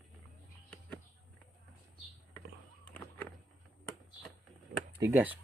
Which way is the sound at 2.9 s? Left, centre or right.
Centre.